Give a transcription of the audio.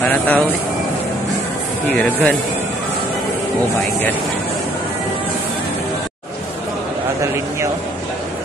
Mana tao eh. Ih, daghan. Oh my God. Asa linya oh.